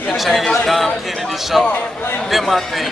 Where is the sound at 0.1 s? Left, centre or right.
Centre.